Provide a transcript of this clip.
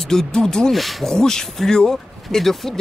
De doudoune rouge fluo et de foutre.